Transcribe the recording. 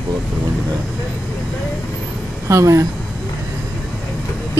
Pull up to the window now. Oh man.